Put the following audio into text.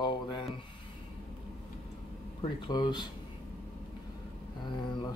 All within pretty close. And let's